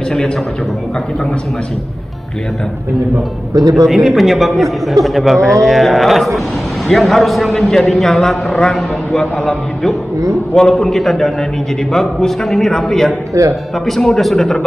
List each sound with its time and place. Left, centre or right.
3.5 s a man's voice: right
3.8 s a man's voice: centre
13.3 s speech: right
13.8 s a man's voice: centre